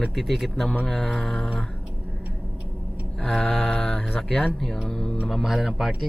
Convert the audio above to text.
Nagtitikit ng mga sasakyan, yung namamahala ng parking.